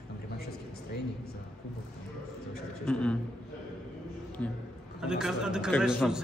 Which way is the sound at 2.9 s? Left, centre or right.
Centre.